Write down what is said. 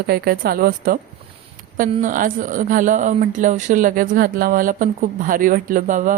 काही काय चालू असतं. पण आज घाला म्हटलं उशीर लगेच घातला, मला पण खूप भारी वाटलं बाबा.